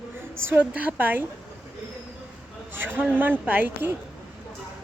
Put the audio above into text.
শ্রদ্ধা পাই, সম্মান পাই কি?